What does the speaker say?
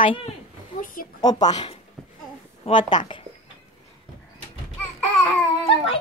Опа. Вот так.